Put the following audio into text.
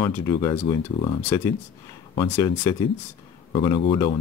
Want to do, guys, go into settings. Once you're in settings, we're going to go down.